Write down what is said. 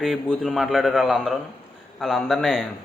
బూతులు మాట్లాడారు వాళ్ళందరినీ.